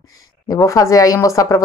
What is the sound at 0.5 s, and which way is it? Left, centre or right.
A woman's voice, left.